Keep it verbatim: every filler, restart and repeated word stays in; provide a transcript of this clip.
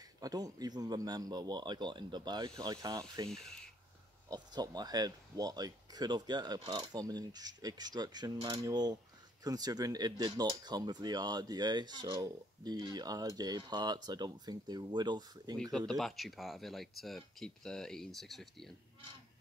I don't even remember what I got in the bag. I can't think off the top of my head what I could have got apart from an instruction manual, considering it did not come with the R D A, so the R D A parts I don't think they would have included. Well, you've got the battery part of it, like to keep the eighteen six fifty in.